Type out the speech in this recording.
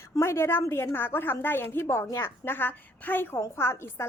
ไม่ได้ร่ำเรียนมาก็ทำได้อย่างที่บอกเนี่ยนะคะไพ่ของความอิสระ